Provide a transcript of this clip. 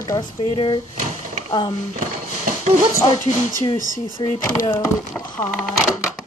Darth Vader, R2-D2, C-3PO, Han.